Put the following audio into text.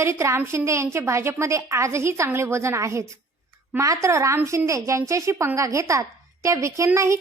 राम शिंदे यांचे भाजपमध्ये आजही चांगले वजन आहेच. मात्र राम शिंदे ज्यांच्याशी पंगा घेतात त्या विखेंनाही.